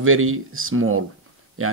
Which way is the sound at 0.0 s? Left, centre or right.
Right.